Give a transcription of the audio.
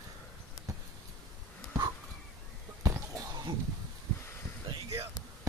There you go.